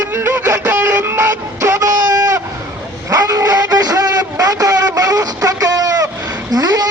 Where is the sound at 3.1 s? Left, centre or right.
Right.